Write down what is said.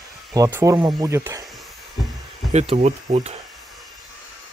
Платформа будет. Это вот под.